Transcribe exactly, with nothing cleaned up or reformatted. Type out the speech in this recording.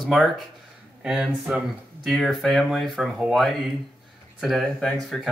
Mark and some dear family from Hawaii today. Thanks for coming.